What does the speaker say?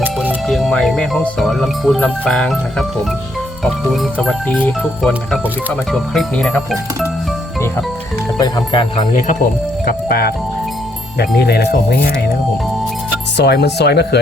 คนเชียงใหม่แม่ฮ่องสอนลำพูนลำปางนะครับผมขอบคุณสวัสดีทุกคนนะครับผมที่เข้ามาชมคลิปนี้นะครับผม นี่ครับแล้วก็จะทำการหั่นเลยครับผมกับปาด แบบนี้เลยนะครับผมง่ายๆนะครับผม ซอยมันซอยมะเขือ